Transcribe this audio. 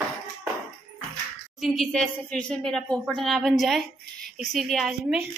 दिन की तरह से फिर से मेरा पोपट ना बन जाए, इसीलिए आज मैं।